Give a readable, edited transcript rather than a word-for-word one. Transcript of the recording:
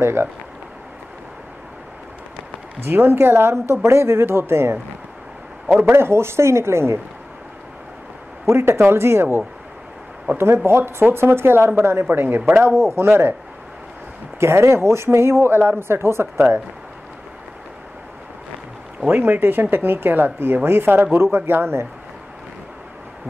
पड़ेगा। जीवन के अलार्म तो बड़े विविध होते हैं और बड़े होश से ही निकलेंगे। पूरी टेक्नोलॉजी है वो, और तुम्हें बहुत सोच समझ के अलार्म बनाने पड़ेंगे। बड़ा वो हुनर है, गहरे होश में ही वो अलार्म सेट हो सकता है। वही मेडिटेशन टेक्निक कहलाती है, वही सारा गुरु का ज्ञान है।